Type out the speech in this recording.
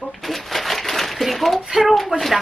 뽑기. 그리고 새로운 것이.